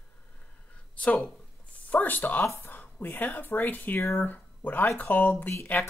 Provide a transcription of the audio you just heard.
So first off, we have right here what I called the X.